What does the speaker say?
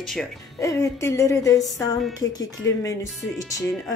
Geçiyor. Evet, dillere destan kekikli menüsü için.